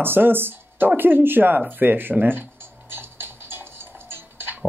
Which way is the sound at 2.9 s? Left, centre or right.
Right.